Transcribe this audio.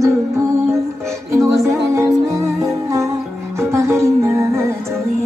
Debout, une rose à la main, à part.